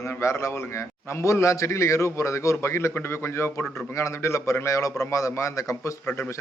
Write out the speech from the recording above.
வேற லெவலுங்க. நம்ம ஊர்ல செடிகளுக்கு எருவு போறதுக்கு ஒரு பக்கெட்ல கொண்டு போய் கொஞ்சமா போட்டுட்டு இருப்பாங்க. அந்த வீடியோல பாருங்களேன், எவ்வளவு பிரமாதமா இந்த compost spreader machine.